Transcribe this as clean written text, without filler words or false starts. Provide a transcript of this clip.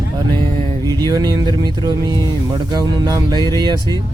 અને વિડીયોની અંદર મિત્રો અમે મડગાંવનું નામ લઈ રહ્યા છીએ.